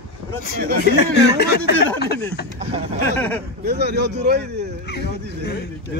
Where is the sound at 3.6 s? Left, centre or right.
Right.